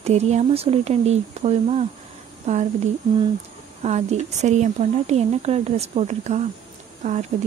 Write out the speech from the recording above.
தெரியாமல் சொல்லிட்டேன்டி, போதுமா? பார்வதி ம். ஆதி சரி, என் பொண்டாட்டி என்ன கலர் ட்ரெஸ் போட்டிருக்கா? பார்வதி.